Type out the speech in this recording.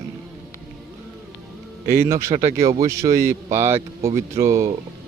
এই নকশাটাকে অবশ্যই পাক পবিত্র।